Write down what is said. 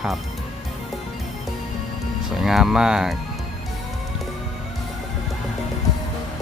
ครับ สวยงามมาก